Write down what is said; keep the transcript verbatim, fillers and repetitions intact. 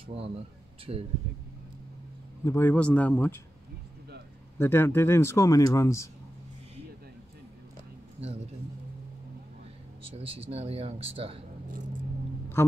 One, two. But it wasn't that much. They didn't, they didn't score many runs. No, they didn't. So this is now the youngster. How